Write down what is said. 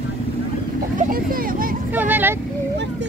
Come on, Lelo.